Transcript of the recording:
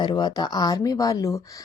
తరువాత ఆర్మీ వాళ్ళు.